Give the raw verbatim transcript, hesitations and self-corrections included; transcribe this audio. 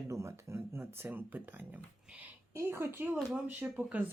Думати над, над цим питанням. І хотіла вам ще показати.